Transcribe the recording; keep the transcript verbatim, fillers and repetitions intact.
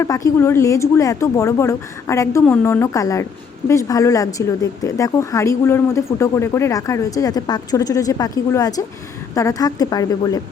পাখিগুলোর লেজগুলো এত বড় বড় আর একদম অন্য অন্য কালার, বেশ ভালো লাগছিল দেখতে। দেখো হাঁড়িগুলোর মধ্যে ফুটো করে করে রাখা রয়েছে যাতে পাখ ছোটো ছোটো যে পাখিগুলো আছে তারা থাকতে পারবে বলে।